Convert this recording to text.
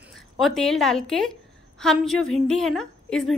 और तेल डाल के हम जो भिंडी है ना, इस भिंडी।